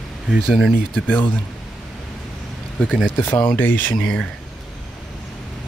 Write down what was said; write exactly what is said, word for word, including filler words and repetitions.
Here's underneath the building. Looking at the foundation here.